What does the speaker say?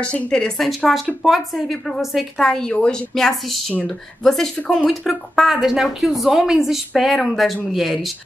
Achei interessante, que eu acho que pode servir para você que tá aí hoje me assistindo. Vocês ficam muito preocupadas, né? O que os homens esperam das mulheres.